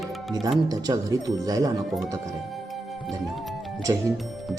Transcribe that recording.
निदान त्याच्या घरी तू जायला नको होतं का रे? धन्यवाद. जय हिंद.